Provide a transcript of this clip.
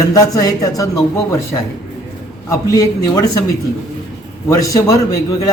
यंदाचं हे त्याचं 9वं वर्ष आहे. आपली एक निवड समिती वर्षभर वेगवेगळ्या.